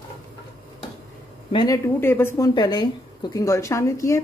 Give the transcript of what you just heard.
मैंने 2 टेबलस्पून पहले cooking oil शामिल किया है।